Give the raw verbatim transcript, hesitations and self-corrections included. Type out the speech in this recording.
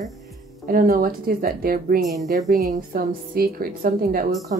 I don't know what it is that they're bringing. They're bringing some secret, something that will come.